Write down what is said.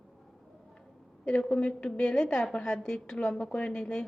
এরকম একটু বেলে তারপর হাত দিয়ে একটু লম্বা করে নিলেই।